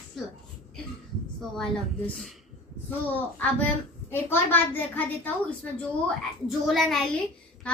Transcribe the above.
So I love this. So अब एक और बात दिखा देता हूँ, इसमें जो Joel and Eli.